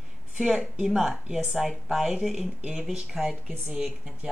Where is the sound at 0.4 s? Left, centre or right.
Centre.